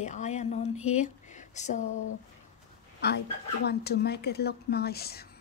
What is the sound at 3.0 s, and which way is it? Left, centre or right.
A woman's voice, left.